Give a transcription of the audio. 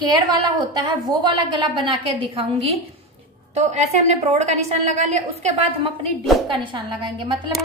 Care वाला होता है वो वाला गला बना के दिखाऊंगी। तो ऐसे हमने ब्रॉड का निशान लगा लिया, उसके बाद हम अपनी डीप का निशान लगाएंगे। मतलब।